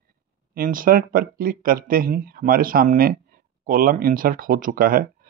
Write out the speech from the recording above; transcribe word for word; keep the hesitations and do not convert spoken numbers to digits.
Insert पर click करते ही हमारे सामने कॉलम इंसर्ट हो चुका है।